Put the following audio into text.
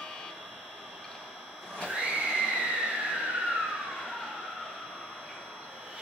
(no speech)